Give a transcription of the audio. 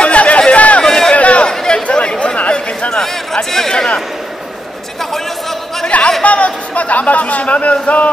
번에 빼야 돼요. 한 번에 빼야 돼요. 괜찮아, 괜찮아. 아직 괜찮아. 아직 괜찮아. 지금 다 걸렸어. 끝까지. 그냥 armbar만 조심하자. armbar 조심하면서.